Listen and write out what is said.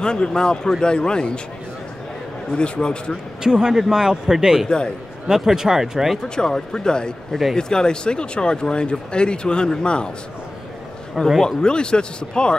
200 mile per day range with this Roadster. 200 mile per day. Per day. Not per charge, right? Not per charge, per day. Per day. It's got a single charge range of 80 to 100 miles. All right. But what really sets us apart